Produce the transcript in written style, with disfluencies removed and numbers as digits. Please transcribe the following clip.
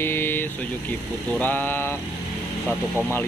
Suzuki Futura 1,5.